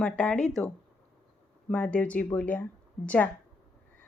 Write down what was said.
મટાડી દો. મહાદેવજી બોલ્યા, જા.